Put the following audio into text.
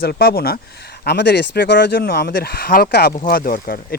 পাবো না। আমাদের স্প্রে করার জন্য আমাদের হালকা আবহাওয়া দরকার।